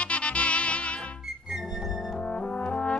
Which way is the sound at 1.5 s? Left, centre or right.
Centre.